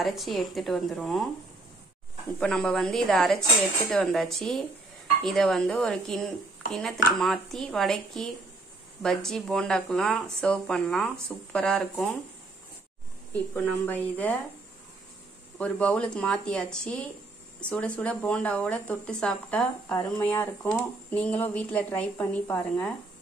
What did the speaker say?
அரைச்சி எடுத்துகிட்டு வந்துடுவோம். இப்போ நம்ம வந்து இதை அரைச்சி எடுத்துகிட்டு வந்தாச்சு. இதை வந்து ஒரு கிண்ணத்துக்கு மாற்றி வடைக்கு, பஜ்ஜி, போண்டாக்கெலாம் சர்வ் பண்ணலாம். சூப்பராக இருக்கும். இப்போ நம்ம இதை ஒரு பவுலுக்கு மாற்றியாச்சு. சுட சுட போண்டாவோட தொட்டு சாப்பிட்டா அருமையாக இருக்கும். நீங்களும் வீட்டில் ட்ரை பண்ணி பாருங்கள்.